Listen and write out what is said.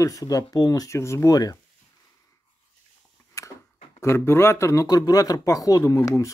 Сюда полностью в сборе. Карбюратор, но карбюратор по ходу мы будем с